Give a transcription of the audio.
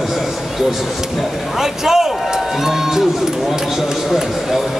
Joseph Paquette. All right, Joe! In lane 2 from the Waukesha Express, Alec.